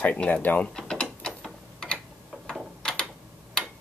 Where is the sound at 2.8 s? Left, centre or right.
Centre.